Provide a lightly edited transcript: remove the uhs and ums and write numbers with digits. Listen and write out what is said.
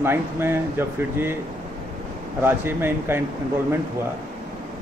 9th में जब फिटजी रांची में इनका एनरोलमेंट हुआ।